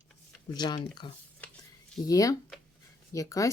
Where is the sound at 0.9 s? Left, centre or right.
Centre.